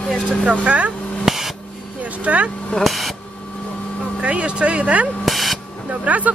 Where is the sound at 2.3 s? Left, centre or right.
Right.